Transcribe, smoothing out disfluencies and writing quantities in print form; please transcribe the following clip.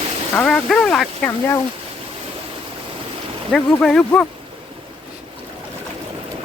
હવે અઘરું લાગશે આમ જાવું. જગુભાઈ ઊભો.